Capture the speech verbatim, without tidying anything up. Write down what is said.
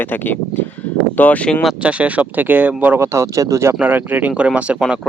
থাকি। তো শিং মাছ চাষে সব থেকে বড় কথা হচ্ছে, যদি আপনারা গ্রেডিং করে মাছের পোনা।